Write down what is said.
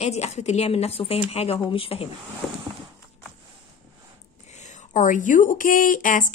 ادي آخرة اللي يعمل نفسه فاهم حاجة وهو مش فاهمها. Are you okay? Asked.